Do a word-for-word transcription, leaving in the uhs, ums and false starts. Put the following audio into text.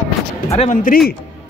अरे मंत्री।